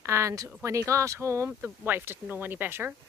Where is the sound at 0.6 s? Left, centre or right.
Right.